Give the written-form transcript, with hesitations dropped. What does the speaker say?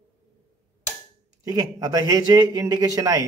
ठीक आहे. आता हे जे इंडिकेशन आहे.